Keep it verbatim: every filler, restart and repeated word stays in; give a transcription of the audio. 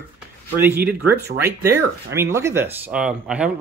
for the heated grips right there. I mean, look at this. Um, I haven't